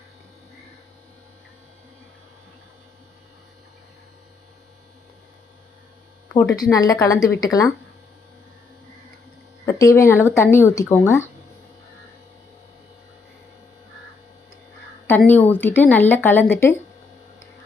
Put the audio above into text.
போட்டுட்டு நல்லா கலந்து விட்டுக்கலாம். இப்போ தேவையான அளவு தண்ணி ஊற்றிக்கோங்க. தண்ணி ஊற்றிட்டு நல்லா கலந்துட்டு.